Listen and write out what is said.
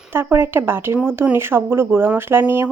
তারপর একটা বাটির মধ্যে উনি সবগুলো গুঁড়া মশলা নিয়ে।